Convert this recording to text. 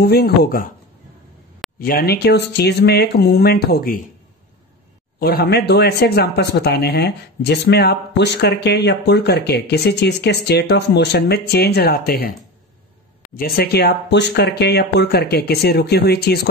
Moving होगा, यानी कि उस चीज में एक मूवमेंट होगी। और हमें दो ऐसे एग्जांपल्स बताने हैं जिसमें आप पुश करके या पुल करके किसी चीज के state of motion में चेंज लाते हैं। जैसे कि आप पुश करके या पुल करके किसी रुकी हुई चीज को।